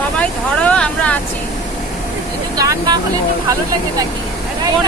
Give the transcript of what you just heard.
সবাই ধরো, আমরা আছি। একটু গান না হলে একটু ভালো লাগে নাকি?